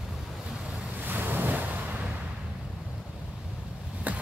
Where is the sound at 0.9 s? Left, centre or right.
Right.